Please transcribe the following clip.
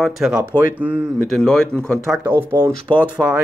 Therapeuten, mit den Leuten Kontakt aufbauen, Sportverein.